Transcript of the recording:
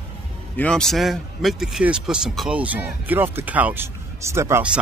You know what I'm saying? Make the kids put some clothes on. Get off the couch, step outside.